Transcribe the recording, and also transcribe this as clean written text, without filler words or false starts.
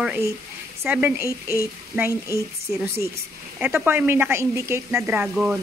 788-9806. Ito po ay may naka-indicate na dragon.